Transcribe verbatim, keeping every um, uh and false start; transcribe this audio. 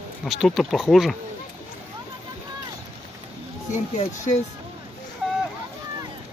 На что-то похоже. Семь пять шесть.